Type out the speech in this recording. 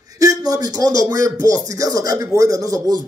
If not be condom wey burst, e get some kind people wey dem no suppose.